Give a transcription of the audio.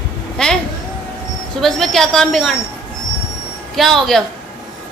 हैं? सुबह सुबह क्या काम बिगाड़, क्या हो गया?